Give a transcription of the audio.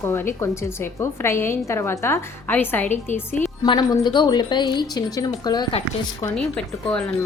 కొంచెం సేపు ఫ్రై అయిన తర్వాత అవి సైడ్కి తీసి మనం ముందుగా ఉల్లిపాయ చిన్న చిన్న ముక్కలుగా కట్ చేసుకొని పెట్టుకోవాలన్నమాట.